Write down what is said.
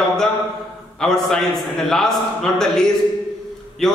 Of our science. And the last, not the least, your